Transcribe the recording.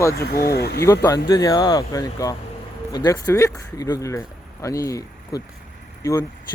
가지고 이것도 안 되냐 그러니까 뭐 next week 이러길래 아니 그 이건.